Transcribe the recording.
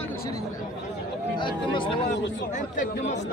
انت.